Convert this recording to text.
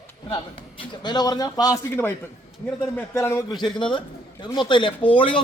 വില കുറഞ്ഞ പ്ലാസ്റ്റിക്കിന്റെ പൈപ്പ്, ഇങ്ങനത്തെ ഒരു മെത്തേലാണ് നമ്മൾ കൃഷി ചെയ്യുന്നത്. ഇത് മൊത്തം ഇല്ലേ പോളിയോ.